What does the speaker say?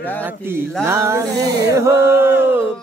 राति लाने हो।